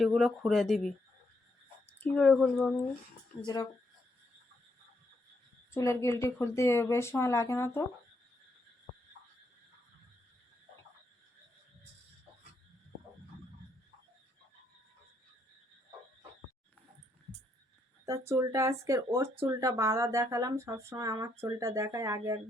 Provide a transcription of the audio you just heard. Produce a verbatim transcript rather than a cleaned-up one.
এগুলো খুলে দিবি। কি করে খুলবো আমি? যেরকম চুলের গিলটি খুলতে বেশ সময় লাগে না তো। তা চুলটা আজকের ওর চুলটা বাঁধা দেখালাম, সবসময় আমার চুলটা দেখাই আগে।